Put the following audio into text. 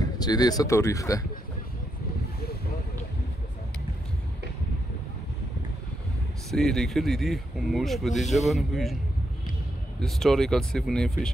چې دې څه تاریخ ده، څه یې لیکلي دي، خو موږ په دې ژبه نه پوهېږو. Historical civilization.